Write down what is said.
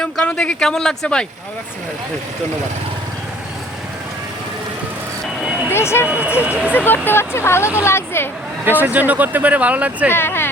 নিয়ম কানুন দেখে কেমন লাগছে ভাই? ভালো লাগছে ভাই। ধন্যবাদ। দেশের প্রতি কিছু করতে পারছি, ভালো তো লাগছে। দেশের জন্য করতে পেরে ভালো লাগছে? হ্যাঁ।